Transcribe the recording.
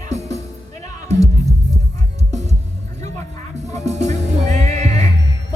คือมาถามความรู้สึกกูแน่